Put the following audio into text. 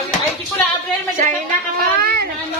Ay, di ko na, Abril, China. Ano.